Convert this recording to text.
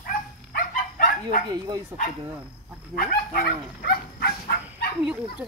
여기에 이거 있었거든. 아, 그래요? 어. 그럼 이거 옥자.